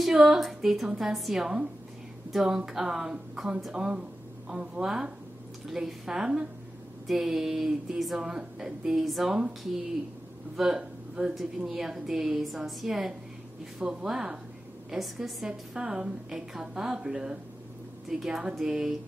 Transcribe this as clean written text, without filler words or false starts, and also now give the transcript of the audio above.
Toujours des tentations. Donc, quand on voit les femmes des hommes qui veulent devenir des anciens, il faut voir, est-ce que cette femme est capable de garder